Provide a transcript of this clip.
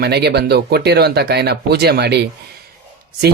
ಮನೆಗೆ ಬಂದು ಕೊಟ್ಟಿರುವಂಥ ಕಾಯಿನ ಪೂಜೆ ಮಾಡಿ ಸಿಹಿ.